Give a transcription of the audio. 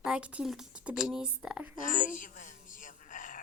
Belki tilki kiti beni ister.